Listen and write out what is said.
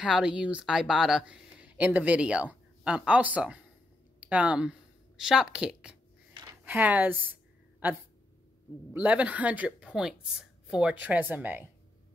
How to use Ibotta in the video. Also, Shopkick has 1,100 points for Tresemme.